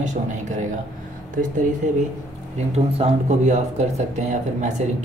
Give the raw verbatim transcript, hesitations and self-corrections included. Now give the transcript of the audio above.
Show नहीं करेगा। तो इस तरीके से भी रिंगटोन साउंड को भी ऑफ कर सकते हैं या फिर मैसेज।